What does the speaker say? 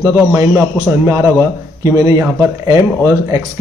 इतना तो अब माइंड में आपको समझ में आ रहा होगा कि मैंने यहाँ पर m और x।